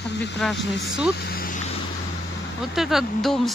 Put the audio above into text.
Арбитражный суд. Вот этот дом.